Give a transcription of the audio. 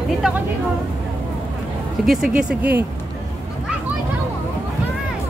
Dito ko din, oh. Sige, sige, sige.